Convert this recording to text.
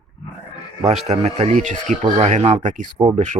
Бачите, металічний позагинав такі скоби, що.